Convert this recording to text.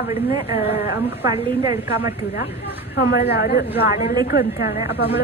അവിടുന്ന് നമുക്ക് പള്ളീന്റെ എടുക്കാൻ പറ്റൂല. അപ്പോൾ നമ്മൾ ഒരു ഗാർഡനിലേക്ക് വന്നിട്ടാണ്. അപ്പോൾ നമ്മൾ